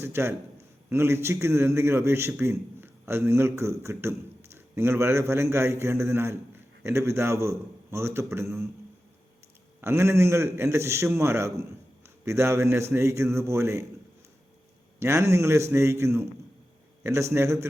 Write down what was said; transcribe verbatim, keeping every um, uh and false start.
വിശ്വസിച്ചാൽ നിങ്ങൾ ഇച്ഛിക്കുന്നത് എന്തെങ്കിലും അപേക്ഷിപ്പീൻ, അത് നിങ്ങൾക്ക് കിട്ടും. നിങ്ങൾ വളരെ ഫലം കായ്ക്കേണ്ടതിനാൽ എന്റെ പിതാവ് മഹത്വപ്പെടുന്നു. അങ്ങനെ നിങ്ങൾ എന്റെ ശിഷ്യന്മാരാകും. പിതാവ് എന്നെ സ്നേഹിക്കുന്നത് പോലെ ഞാൻ നിങ്ങളെ സ്നേഹിക്കുന്നു. എന്റെ സ്നേഹത്തിൽ.